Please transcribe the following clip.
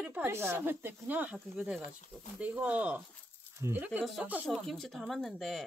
파리가 심을 때 그냥 다 그거 돼가지고. 근데 이거 이렇게 내가 섞어서 김치 담았는데.